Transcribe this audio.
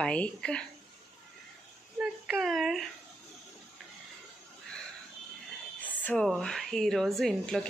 Bike, నా car. So ఈరోజు ఇంట్లోకి.